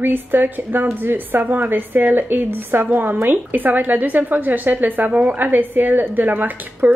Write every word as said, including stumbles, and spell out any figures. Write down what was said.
Restock dans du savon à vaisselle et du savon en main. Et ça va être la deuxième fois que j'achète le savon à vaisselle de la marque Pur.